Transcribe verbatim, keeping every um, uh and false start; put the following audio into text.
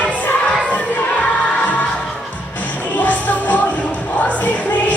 Я з тобою посміхнись.